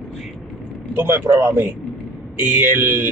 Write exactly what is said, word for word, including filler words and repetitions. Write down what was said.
Tú me pruebas a mí. Y el...